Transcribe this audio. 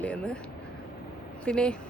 എന്ന്. പിന്നെ.